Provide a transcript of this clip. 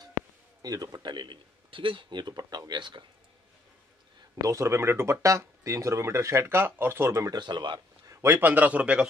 ये दुपट्टा ले लीजिए, ठीक है, ये दुपट्टा हो गया इसका। 200 रुपये मीटर दुपट्टा, 300 रुपये मीटर शर्ट का और 100 रुपये मीटर सलवार, वही 1500 रुपये का।